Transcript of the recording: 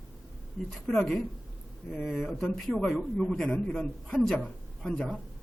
이 특별하게 어떤 필요가 요구되는 이런 환자.